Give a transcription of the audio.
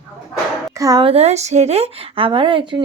খাওয়া দাওয়া সেরে আবারও একটু।